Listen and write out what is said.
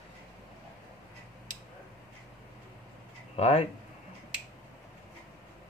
Right.